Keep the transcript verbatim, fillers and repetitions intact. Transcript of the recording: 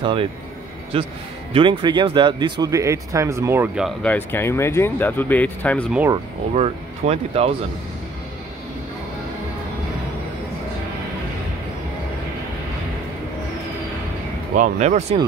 On it. Just during free games, that this would be eight times more, guys. Can you imagine? That would be eight times more, over twenty thousand. Wow, never seen.